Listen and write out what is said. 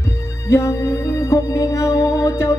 ยังคงมีเงาเจ้า